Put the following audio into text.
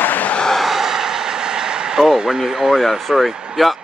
Oh, when you, oh yeah, sorry. Yeah.